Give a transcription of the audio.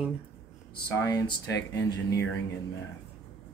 Science, tech, engineering, and math.